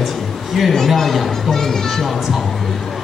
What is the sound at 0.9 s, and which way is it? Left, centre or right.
Speech, centre.